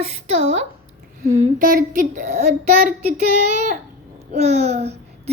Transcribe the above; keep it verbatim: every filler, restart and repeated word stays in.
असतं हम्म. तर तिथ तर तिथे अ,